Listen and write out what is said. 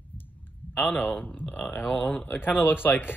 I don't know. It kind of looks like